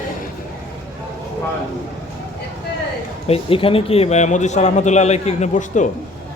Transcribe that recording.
এখানে কি মজিদ শাহ রহমতুল্লাহ আলাইহি কি এখানে বসতো?